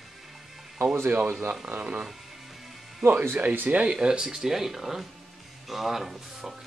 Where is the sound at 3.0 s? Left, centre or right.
Right.